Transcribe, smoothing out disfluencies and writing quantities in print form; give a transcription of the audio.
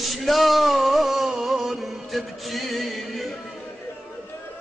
شلون تبكي.